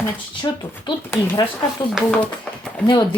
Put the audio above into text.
Значить, що тут? Тут іграшка, тут було не один.